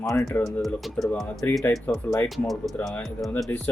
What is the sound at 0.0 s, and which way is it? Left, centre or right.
Speech, left.